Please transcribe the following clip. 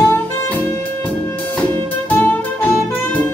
(no speech)